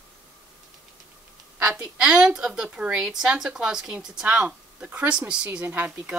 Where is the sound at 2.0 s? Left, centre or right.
Centre.